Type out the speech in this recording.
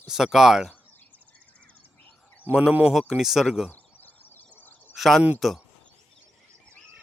सकाळ, मनमोहक निसर्ग, शांत.